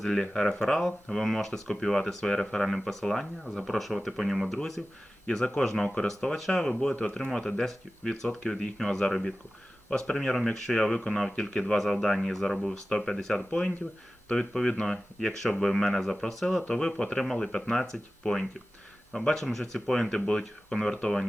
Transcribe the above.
Розділі "Реферал" ви можете скопіювати своє реферальне посилання, запрошувати по ньому друзів, і за кожного користувача ви будете отримувати 10% від їхнього заробітку. Ось, приміром, якщо я виконав тільки два завдання і заробив 150 поінтів, то, відповідно, якщо б ви мене запросили, то ви б отримали 15 поінтів. Ми бачимо, що ці поінти будуть конвертовані.